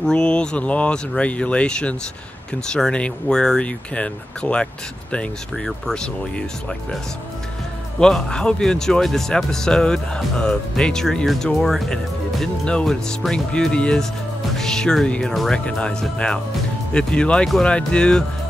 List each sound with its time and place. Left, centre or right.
0.0 s speech: centre
8.0 s speech: centre
12.6 s speech: centre